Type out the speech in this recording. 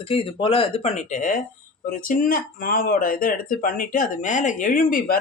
இது போல் இது பண்ணிவிட்டு ஒரு சின்ன மாவோட இதை எடுத்து பண்ணிவிட்டு அது மேலே எழும்பி.